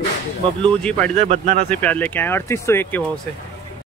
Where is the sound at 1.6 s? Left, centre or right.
Centre.